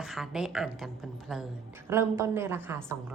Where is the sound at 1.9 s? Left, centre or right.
Centre.